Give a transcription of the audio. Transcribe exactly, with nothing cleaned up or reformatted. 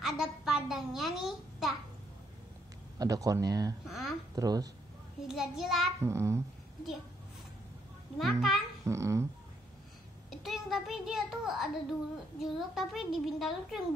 Ada padangnya nih, dah. Ada konnya. Hah? Terus? Jilat-jilat. Mm-mm. Dia dimakan. Mm-mm. Itu yang tapi dia tuh ada dulu dulu tapi di Bintaro tuh yang.